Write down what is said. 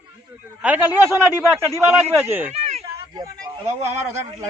আরেকটা নিয়ে এসো না ডিবা, একটা ডিবা লাগবে যে। বাবু আমার।